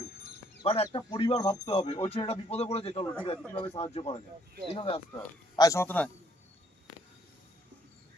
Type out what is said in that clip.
But একটা পরিবার ভাবতে হবে, ওই ছেলেটা বিপদে পড়েছে, চলো ঠিক আছে, কিভাবে সাহায্য করা যায়, এইভাবে আসতে হবে। আয় সনাতন আয়।